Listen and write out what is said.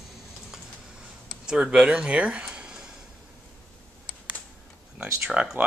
Third bedroom here. Nice track light.